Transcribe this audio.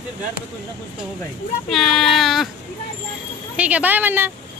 फिर घर पे कुछ ना कुछ तो होगा ही। हाँ। ठीक है, बाय मन्ना।